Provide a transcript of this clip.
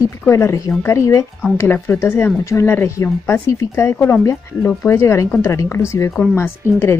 Típico de la región Caribe, aunque la fruta se da mucho en la región pacífica de Colombia, lo puedes llegar a encontrar inclusive con más ingredientes.